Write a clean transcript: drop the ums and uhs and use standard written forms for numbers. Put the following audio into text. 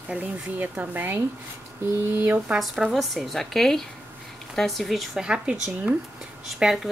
Ela envia também e eu passo pra vocês, ok? Então esse vídeo foi rapidinho. Espero que